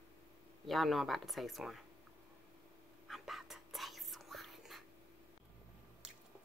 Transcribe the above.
Y'all know I'm about to taste one. I'm about to taste one.